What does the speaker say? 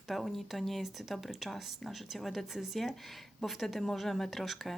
W pełni to nie jest dobry czas na życiowe decyzje, bo wtedy możemy troszkę